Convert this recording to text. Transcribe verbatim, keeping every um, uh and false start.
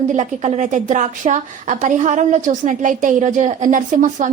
Lucky colour అయితే ద్రాక్ష. ఆ పరిహారంలో చూసినట్లయితే ఈరోజు నరసింహస్వామి.